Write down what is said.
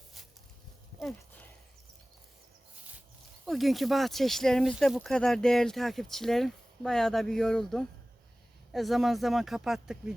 Evet. Bugünkü bahçe işlerimiz de bu kadar değerli takipçilerim. Bayağı da bir yoruldum. Zaman zaman kapattık.